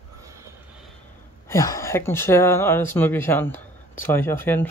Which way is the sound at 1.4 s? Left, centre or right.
Centre.